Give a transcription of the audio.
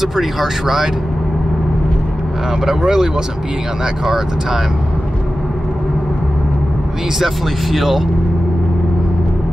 A pretty harsh ride, but I really wasn't beating on that car at the time. These definitely feel